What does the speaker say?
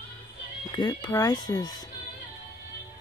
Good prices.